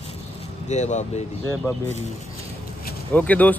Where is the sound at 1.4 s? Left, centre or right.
Centre.